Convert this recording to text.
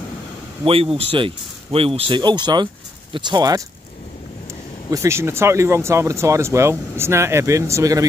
We will see. We will see. Also, the tide. We're fishing the totally wrong time of the tide as well. It's now ebbing, so we're going to be